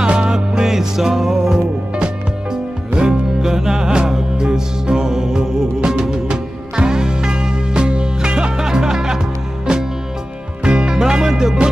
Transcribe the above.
Kristo, ekana Kristo. Bramante.